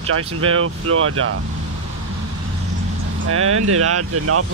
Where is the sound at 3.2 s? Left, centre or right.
Right.